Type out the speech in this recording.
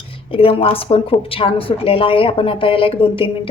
एकदम वास पण खूप छान सुटलेला आहे. आपण आता याला एक 2-3 मिनटं.